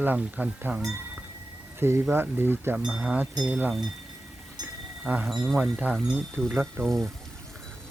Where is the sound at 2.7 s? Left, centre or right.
Centre.